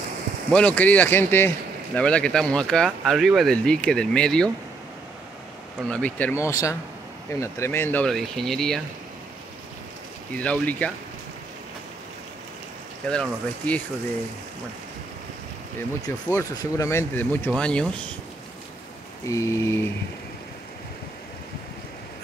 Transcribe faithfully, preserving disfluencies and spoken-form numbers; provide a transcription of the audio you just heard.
Bueno, querida gente, la verdad que estamos acá arriba del dique del medio, con una vista hermosa. Es una tremenda obra de ingeniería hidráulica. Quedaron los vestigios de, bueno, de mucho esfuerzo, seguramente de muchos años. Y